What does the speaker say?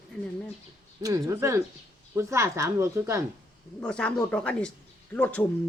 อันนั้นแม่ มันเป็นพุทราสามรสคือกัน บ่สามรสดอกอันนี้รสสุ่ม